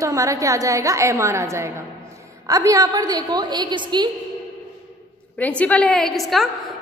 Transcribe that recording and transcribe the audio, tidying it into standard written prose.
तो हमारा क्या आ जाएगा, MR आ जाएगा। अब यहाँ पर देखो एक इसकी प्रिंसिपल है, एक इसका।